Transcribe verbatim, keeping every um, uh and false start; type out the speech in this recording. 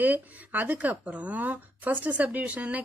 அதுக்கப்புறம் first subdivision என்ன?